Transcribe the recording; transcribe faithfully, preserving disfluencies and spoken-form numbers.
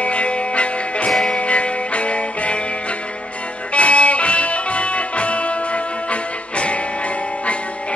(no speech)